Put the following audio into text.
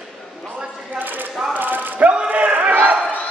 Don't let your guys get shot on.